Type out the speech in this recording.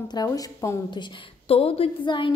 Encontrar os pontos. Todo o design.